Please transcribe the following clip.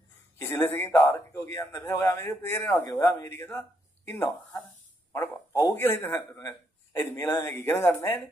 කිසි ලෙසකින් තාර්කිකව කියන්න බෑ ඔයා මේක තේරෙනවා කියලා. ඔයා මේ ටික ඉන්නවා. හරි. මට පව් කියලා හිතෙනවා ඇත්තටම. ඇයිද මේ ළමයා මේක ඉගෙන ගන්න නෑනේ.